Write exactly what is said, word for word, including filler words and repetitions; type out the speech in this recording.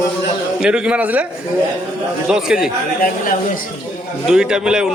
এইটো কিমান আছিলে? দহ কেজি, দুইটা মিলাই।